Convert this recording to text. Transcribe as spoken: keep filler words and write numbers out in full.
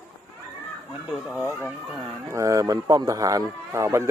เหมือนดูดหอของทหารนะ เออเหมือนป้อมทหารอ่าบรร